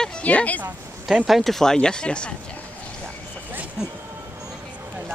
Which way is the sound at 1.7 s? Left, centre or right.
Centre.